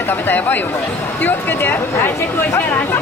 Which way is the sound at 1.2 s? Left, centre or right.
Left.